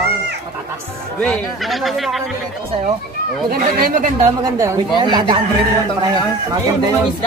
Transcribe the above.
Patatas. Weh, ano yung nakaraan ko sa'yo? Maganda tayo, maganda, maganda. Wait, ngayon, dadaan dito yun, pre. Maganda yun.